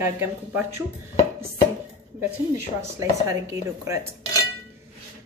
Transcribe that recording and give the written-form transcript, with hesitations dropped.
ጋገምኩባችሁ። እስቲ በትንሿ slice አድርጌ ልቁረጥ።